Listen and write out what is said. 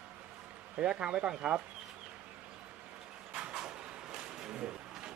ขออนุญาตค้างไว้ก่อนครับ